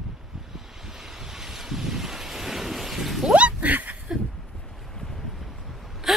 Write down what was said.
What?